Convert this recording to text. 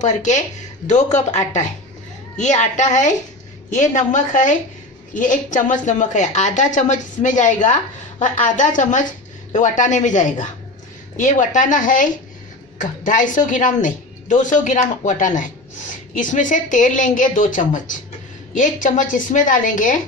भर के 2 कप आटा है। ये आटा है, ये नमक है, ये 1 चम्मच नमक है, आधा चम्मच इसमें जाएगा और आधा चम्मच वटाने में जाएगा। ये वटाना है 250 ग्राम नहीं, 200 ग्राम वटाना है। इसमें से तेल लेंगे 2 चम्मच, 1 चम्मच इसमें डालेंगे।